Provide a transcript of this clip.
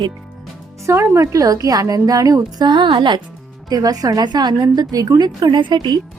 सण म्हटलं की आनंद आणि उत्साह आलाच, तेव्हा सणाचा आनंद द्विगुणित करण्यासाठी.